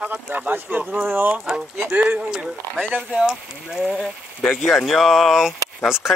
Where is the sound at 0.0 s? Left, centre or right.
Right.